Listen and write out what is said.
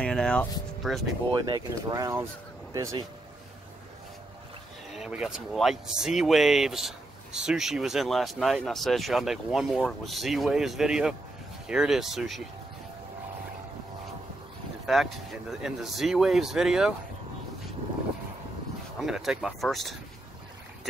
Hanging out, Frisbee boy making his rounds, busy. And we got some light Z-Waves. Sushi was in last night, and I said, should I make one more with Z-Waves video? Here it is, Sushi. In fact, in the Z-Waves video, I'm gonna take my first